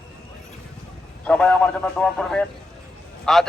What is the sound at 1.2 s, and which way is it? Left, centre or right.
A man's voice, centre.